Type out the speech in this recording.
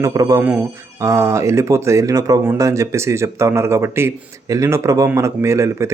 ప్రభావము వెళ్ళిపోతుంది, ఎల్నినో ప్రభావం ఉండదని చెప్పేసి చెప్తా ఉన్నారు. కాబట్టి ఎల్నినో ప్రభావం మనకు మేలు వెళ్ళిపోతే.